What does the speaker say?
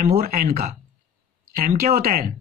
M और N का। M क्या होता है?